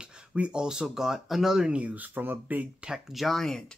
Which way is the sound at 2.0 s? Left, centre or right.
Right.